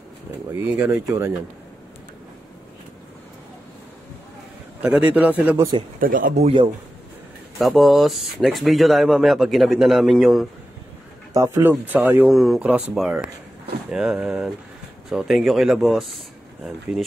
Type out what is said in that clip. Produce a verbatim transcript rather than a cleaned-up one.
Yan, magiging gano'n itsura niyan. Taga dito lang sila boss eh. Taga Cabuyao. Tapos, next video tayo mamaya pag kinabit na namin yung top load saka yung crossbar. Yan. So, thank you kila boss. Yan, finish.